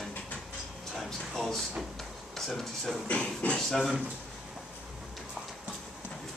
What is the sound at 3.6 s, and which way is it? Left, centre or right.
Speech, centre.